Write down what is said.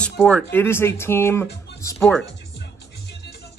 Sport. It is a team sport.